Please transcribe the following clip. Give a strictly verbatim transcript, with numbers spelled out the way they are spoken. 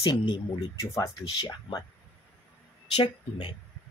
Sini mulut Jufazli Shi Ahmad. Checkmate.